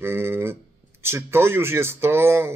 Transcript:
Czy to już jest to?